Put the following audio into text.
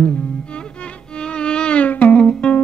(no speech)